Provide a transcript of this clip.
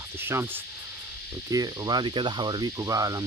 تحت الشمس. Okay، وبعد كده هوريكم بقى لما.